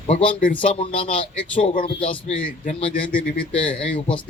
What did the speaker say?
ભગવાન બિરસા મુંડાના 149મી જન્મ જયંતિ નિમિત્તે અહીં ઉપસ્થિત.